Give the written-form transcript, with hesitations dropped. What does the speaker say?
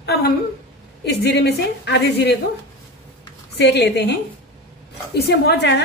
अब हम इस जीरे में से आधे जीरे को सेक लेते हैं। इसमें बहुत ज्यादा।